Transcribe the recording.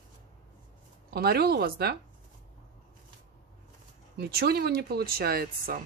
Он орел у вас, да? Ничего у него не получается.